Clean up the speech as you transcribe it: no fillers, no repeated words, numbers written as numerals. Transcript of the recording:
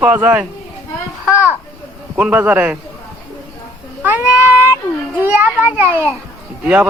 পাওয়া যায়? হ্যাঁ। কোন বাজারে? অনেক দিয়া বাজারে। দিয়া।